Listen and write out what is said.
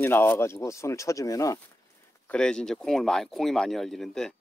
나와가지고 순을 쳐주면은 그래야지 이제 콩이 많이 열리는데.